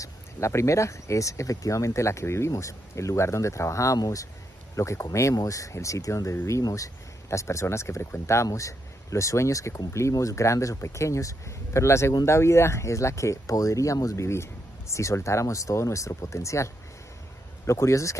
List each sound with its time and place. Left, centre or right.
0.0 s speech: left